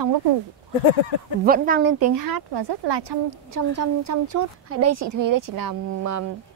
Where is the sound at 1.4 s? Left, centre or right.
Centre.